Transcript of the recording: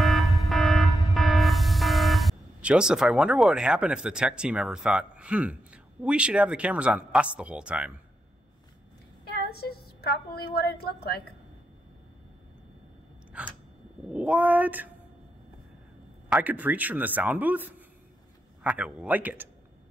Joseph, I wonder what would happen if the tech team ever thought, we should have the cameras on us the whole time. Yeah, this is probably what it'd look like. What? I could preach from the sound booth? I like it.